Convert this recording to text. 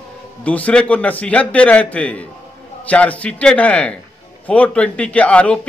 दूसरे को नसीहत दे रहे थे, चार्जशीटेड हैं, 420 के आरोपी।